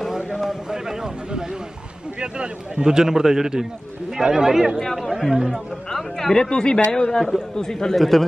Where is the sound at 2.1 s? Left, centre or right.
Right.